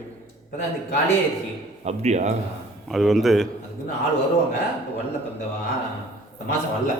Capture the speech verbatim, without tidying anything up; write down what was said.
இப்போ தான் அது காலியாயிருச்சு. அப்படியா? அது வந்து அதுக்குன்னு ஆள் வருவாங்க. இப்போ வரல, இப்போ இந்த வா- இந்த மாதம் வரல.